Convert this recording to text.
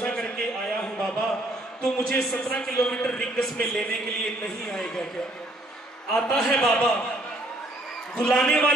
करके आया हूं बाबा, तो मुझे 17 किलोमीटर रिंगस में लेने के लिए नहीं आएगा क्या? आता है बाबा, बुलाने वाले।